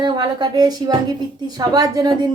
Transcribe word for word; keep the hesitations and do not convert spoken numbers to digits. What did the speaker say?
ভালো কাটে, শিবাঙ্গী পিতৃ সবার যেন দিন।